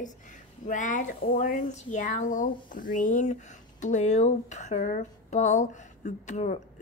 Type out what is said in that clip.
Red, orange, yellow, green, blue, purple,